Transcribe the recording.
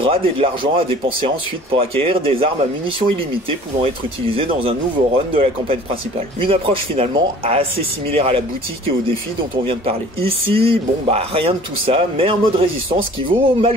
Grades et de l'argent à dépenser ensuite pour acquérir des armes à munitions illimitées pouvant être utilisées dans un nouveau run de la campagne principale. Une approche finalement assez similaire à la boutique et aux défis dont on vient de parler. Ici, bon bah rien de tout ça, mais un mode résistance qui vaut malgré